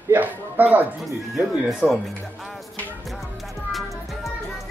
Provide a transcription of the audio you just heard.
ဟေ့တက်ကကြီးလေရုပ်တွေနဲ့စော့နေ။